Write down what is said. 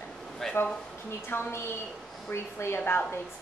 Right. So can you tell me briefly about the